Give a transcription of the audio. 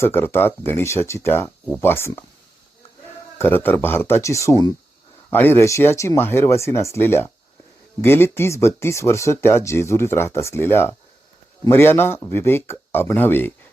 करतात गणेशाची त्या उपासना. खरं तर भारताची सून आणि रशियाची माहेरवासीन असलेल्या, गेली 30-32 वर्ष त्या जेजुरीत राहत असलेल्या मरियाना विवेक अबनावे.